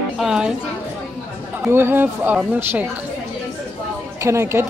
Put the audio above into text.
Hi. You have a milkshake. Can I get